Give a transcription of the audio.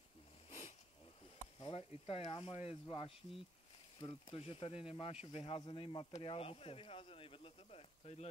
Ale i ta jáma je zvláštní, protože tady nemáš vyházený materiál Tamhle je okolo. Vyházený vedle tebe. Tadyhle.